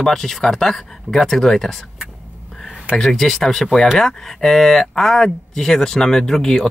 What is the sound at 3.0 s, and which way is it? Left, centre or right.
Speech, centre.